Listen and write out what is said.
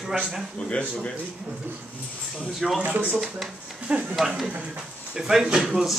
Correct now. We're good, we're good. As long as you're all happy. Right. If h equals